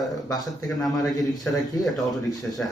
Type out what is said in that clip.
বাসার থেকে নামার আগে রিক্সা রাখি, একটা অটো রিক্সা এসে।